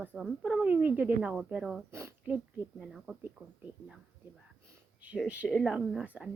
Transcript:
So, pero mag-video din ako, pero clip-clip na lang, konti-konti lang, diba? Share-share lang, nasaan.